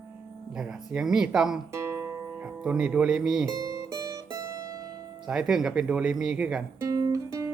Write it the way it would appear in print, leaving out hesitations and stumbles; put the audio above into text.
แล้วก็เสียงมีต่ำ ครับตัวนี้โดเรมี สายเทิงก็เป็นโดเรมีคือกัน